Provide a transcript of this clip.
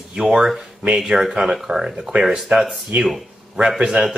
Your major arcana card, Aquarius, that's you, represented.